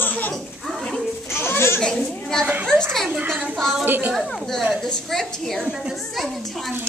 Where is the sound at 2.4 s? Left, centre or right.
Right.